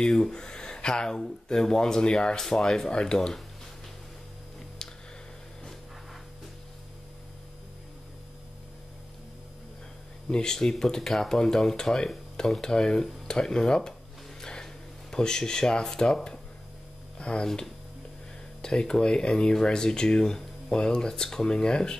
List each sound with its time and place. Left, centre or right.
0.0 s speech: centre
10.3 s speech: centre
14.4 s a sound: centre
17.2 s speech: centre
18.6 s speech: centre